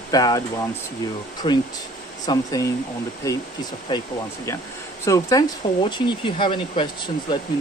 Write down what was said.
bad once you print something on the piece of paper once again. So thanks for watching. If you have any questions, let me